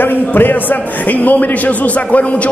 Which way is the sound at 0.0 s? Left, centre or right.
Left.